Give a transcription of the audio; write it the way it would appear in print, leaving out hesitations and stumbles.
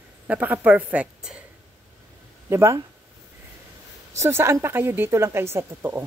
Napaka-perfect. 'Di ba? So saan pa kayo? Dito lang kayo sa totoo.